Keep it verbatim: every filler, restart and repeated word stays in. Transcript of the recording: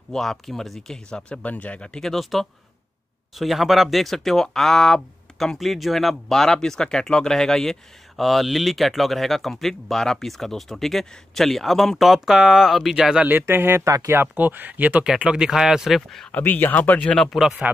वो आपकी मर्जी के हिसाब से बन जाएगा, ठीक है दोस्तों। सो यहाँ पर आप देख सकते हो, आप कंप्लीट जो है ना बारह पीस का कैटलॉग रहेगा, ये लिली कैटलॉग रहेगा कंप्लीट बारह पीस का दोस्तों, ठीक है। चलिए अब हम टॉप का अभी जायज़ा लेते हैं ताकि आपको ये तो कैटलॉग दिखाया है सिर्फ, अभी यहाँ पर जो है ना पूरा फैब्रिक।